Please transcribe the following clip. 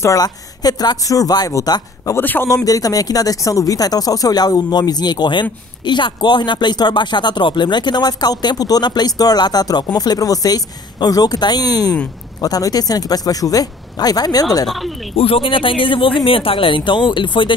Store lá, Retrax Survival, tá? Mas eu vou deixar o nome dele também aqui na descrição do vídeo, tá? Então é só você olhar o nomezinho aí correndo e já corre na Play Store baixar, tá, tropa? Lembrando que não vai ficar o tempo todo na Play Store lá, tá, tropa? Como eu falei pra vocês, é um jogo que tá em... Ó, tá anoitecendo aqui, parece que vai chover. Aí vai mesmo, galera. O jogo ainda tá em desenvolvimento, tá, galera? Então ele foi